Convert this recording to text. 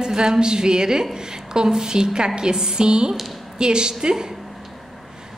Vamos ver como fica aqui assim este.